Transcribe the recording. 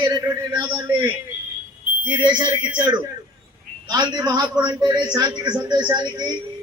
అనేటువంటి నినాదాన్ని ఈ దేశానికి ఇచ్చాడు. గాంధీ మహాత్ముడు అంటేనే శాంతికి సందేశానికి.